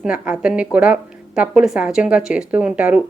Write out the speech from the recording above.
అతన్ని కూడా తప్పులు సహజంగా చేస్తూ ఉంటారు.